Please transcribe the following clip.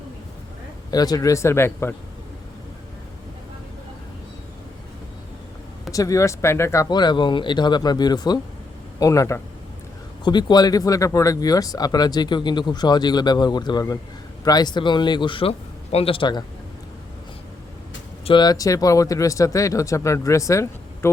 এটা হচ্ছে ড্রেসের ব্যাক পার্ট। হচ্ছে ভিউয়ার্স প্যান্টের কাপড় এবং এটা হবে আপনার বিউটিফুল ওড়নাটা। খুবই কোয়ালিটিফুল একটা প্রোডাক্ট ভিউয়ার্স, আপনারা যে কেউ কিন্তু খুব সহজে এগুলো ব্যবহার করতে পারবেন। প্রাইস থাকবে অনলি 2150 টাকা। চলে যাচ্ছে এর পরবর্তী ড্রেসটাতে। এটা হচ্ছে আপনার ড্রেসের।